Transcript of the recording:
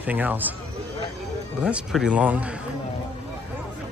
Anything else. But that's pretty long.